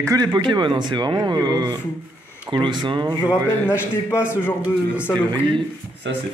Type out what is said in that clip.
Que les Pokémon, hein, c'est vraiment Colossinge. Je rappelle, n'achetez pas ce genre de saloperie. Ça, c'est.